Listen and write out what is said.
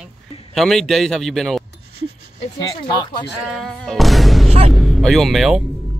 How many days have you been alive? It's yes or no question. Oh. Are you a male?